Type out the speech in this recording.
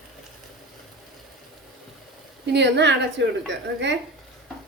ഇനി ഒന്ന് അടച്ചു കൊടുക്കുക. ഓക്കെ.